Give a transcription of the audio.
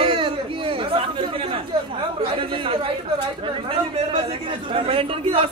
रुकिए। राइट में, राइट में।